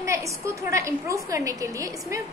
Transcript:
मैं इसको थोड़ा इम्प्रूव करने के लिए इसमें